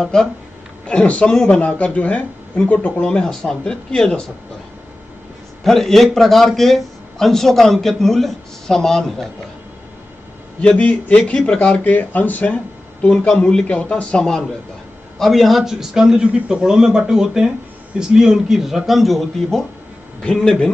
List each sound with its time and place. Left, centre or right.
0.0 s a man's voice: centre; by 3.1 s left
3.1 s a man's voice: centre
5.6 s a man's voice: centre
10.8 s speech: left
11.8 s speech: left
13.0 s a man's voice: centre
15.1 s a man's voice: centre
20.2 s a man's voice: centre